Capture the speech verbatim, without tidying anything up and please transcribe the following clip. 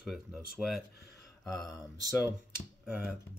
No sweat. Um, so uh,